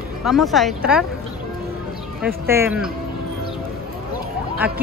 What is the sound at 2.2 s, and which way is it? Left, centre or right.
Speech, centre.